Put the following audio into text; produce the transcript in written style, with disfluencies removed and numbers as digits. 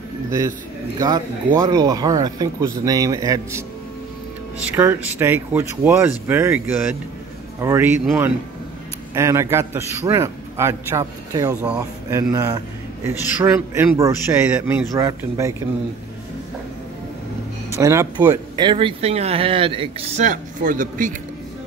This got Guadalajara, I think was the name. It had skirt steak, which was very good. I've already eaten one. And I got the shrimp. I chopped the tails off, and it's shrimp in brochet. That means wrapped in bacon. And I put everything I had except for the